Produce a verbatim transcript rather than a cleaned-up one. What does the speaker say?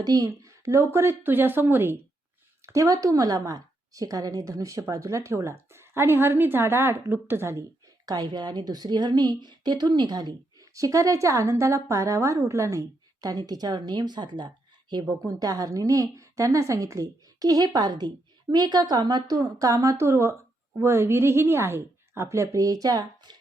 दिन लवकरच तुझ्यासमोर येईल, तेव्हा तू मला मार. शिकाऱ्याने धनुष्य बाजूला ठेवला आणि हरणी झाडाआड लुप्त झाली. काही वेळाने दुसरी हरणी तेथून निघाली. शिकाऱ्याच्या आनंदाला पारावार उरला नाही. त्याने तिच्यावर नेम साधला. हे बघून त्या हरणीने त्यांना सांगितले की, हे पारधी, मी एका कामातूर कामातूर व, व विरहिणी आहे. आपल्या प्रियेच्या.